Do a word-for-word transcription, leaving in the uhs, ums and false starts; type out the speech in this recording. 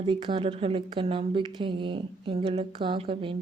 அதிகாரர்களுக்கு நம்பிக்கையே, எங்களுக்காக வேண்டும்.